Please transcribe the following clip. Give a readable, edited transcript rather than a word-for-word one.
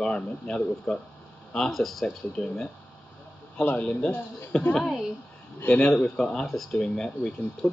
Environment, now that we've got artists actually doing that. Hello, Linda. Hi. Yeah, now that we've got artists doing that, we can put